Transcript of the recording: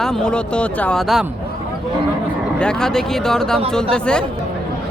মূলত চাওয়া দাম, দেখা দেখি দরদাম চলতেছে।